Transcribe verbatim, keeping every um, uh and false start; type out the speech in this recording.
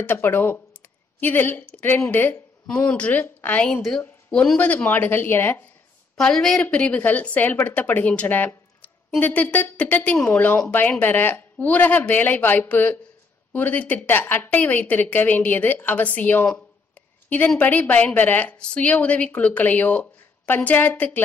செயல்படுத்தப்படும். இதில் ரெண்டு, மூன்று, ஐந்து, ஒன்பது மாடுகள் என பல்வேறு பிரிவுகள் செயல்படுத்தப்படுகின்றன. இந்த திட்ட திட்டத்தின் மூலம் பயன்பெற ஊரக வேலை வாய்ப்பு உறுதி திட்ட அட்டை வைத்திருக்க வேண்டியது அவசியம். இதன்படி பயன்பெற சுய உதவி குழுக்களையோ பஞ்சாயத்து.